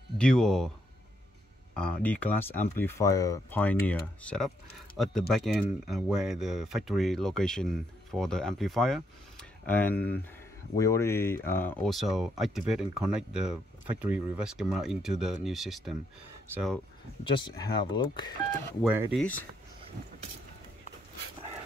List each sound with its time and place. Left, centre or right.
0.2 s speech: centre
1.8 s speech: centre
17.2 s speech: left
18.8 s speech: centre